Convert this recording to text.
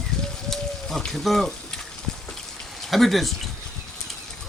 আর খেতে heavy taste.